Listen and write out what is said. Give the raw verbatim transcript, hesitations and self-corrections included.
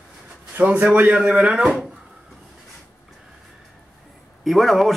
Son cebollas de verano. Y bueno, vamos.